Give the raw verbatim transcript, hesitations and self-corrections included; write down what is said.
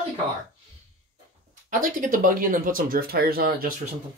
Car. I'd like to get the buggy and then put some drift tires on it just for something.